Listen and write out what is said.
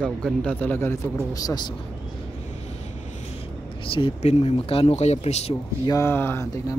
Ganda talaga nito rosas. Oh. Isipin mo, magkano kaya presyo? Yan, tingnan.